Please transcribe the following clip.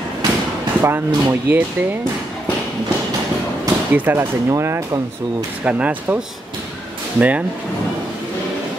Pan mollete. Aquí está la señora con sus canastos. Vean.